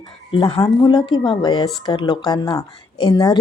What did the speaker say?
लहान मुलं किंवा वयस्कर लोकांना.